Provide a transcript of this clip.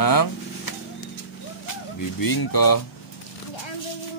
Ng bibingka.